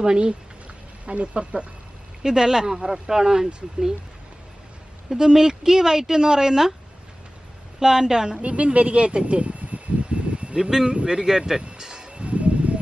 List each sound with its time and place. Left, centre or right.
0.0 s speech: right
2.2 s speech: centre
5.1 s speech: centre
7.8 s speech: centre
8.4 s speech: right
10.5 s speech: centre
11.6 s music: right
12.3 s a sound: right